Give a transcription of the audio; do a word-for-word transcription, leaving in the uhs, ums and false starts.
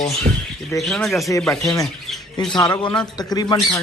ये देख रहे हैं ना, जैसे ये बैठे हुए हैं, इन सारों को ना तकरीबन ठंड।